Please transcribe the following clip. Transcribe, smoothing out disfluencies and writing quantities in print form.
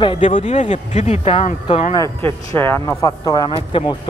Beh, devo dire che più di tanto non è che c'è, hanno fatto veramente molto.